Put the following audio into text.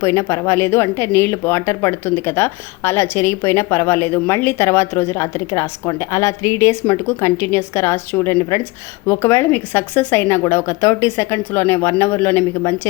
పోయినా పర్వాలేదు, అంటే నీళ్లు వాటర్ పడుతుంది కదా, అలా చెరిగిపోయినా పర్వాలేదు. మళ్ళీ తర్వాత రోజు రాత్రికి రాసుకోండి. అలా 3 డేస్ మటుకు కంటిన్యూస్గా రాసి చూడండి ఫ్రెండ్స్. ఒకవేళ మీకు సక్సెస్ అయినా కూడా ఒక 30 సెకండ్స్లోనే 1 అవర్లోనే మీకు మంచి